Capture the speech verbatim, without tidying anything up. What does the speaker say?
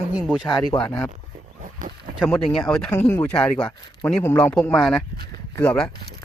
หิ้งบูชาดีกว่านะครับ ชะมดอย่างเงี้ยเอาไปตั้งหิ้งบูชาดีกว่า วันนี้ผมลองพกมานะ เกือบแล้ว